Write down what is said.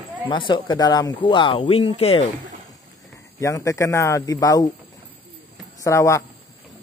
Masuk ke dalam gua Wing Cave yang terkenal di Bau, Sarawak.